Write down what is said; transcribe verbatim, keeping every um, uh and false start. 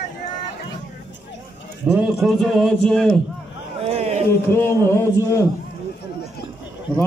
Boyqo'zi hoji, Ikrom hoji.